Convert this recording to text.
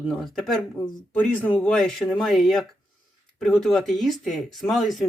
Тепер по-різному буває, що немає як приготувати їсти, смалець він.